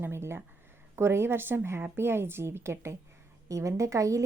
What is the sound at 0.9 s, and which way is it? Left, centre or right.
A woman's voice, right.